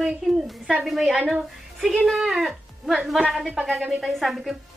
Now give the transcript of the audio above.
Sabi mo ano, sige na, wala ka din paggagamitan. Sabi ko,